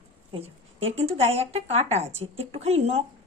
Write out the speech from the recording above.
এই যে এর কিন্তু গায়ে একটা কাটা আছে, একটুখানি নখ।